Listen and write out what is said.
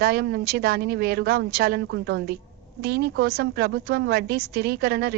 ఆదాయం నుంచి దానిని వేరుగా ఉంచాలనుకుంటోంది. దీని కోసం ప్రభుత్వం వడ్డీ స్థిరీకరణ.